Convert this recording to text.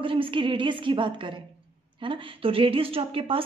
अगर हम इसकी रेडियस की बात करें, है ना, तो रेडियस जो आपके पास